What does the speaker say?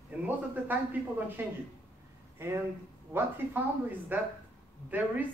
And most of the time, people don't change it. And what he found is that there is